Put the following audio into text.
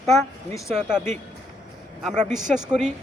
নিশ্চয়তা দিক। আমরা বিশ্বাস করি।